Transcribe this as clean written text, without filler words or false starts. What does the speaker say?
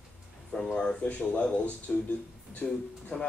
from our official levels to come out.